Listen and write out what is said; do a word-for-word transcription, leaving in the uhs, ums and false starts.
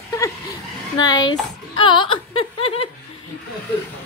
Nice. Oh.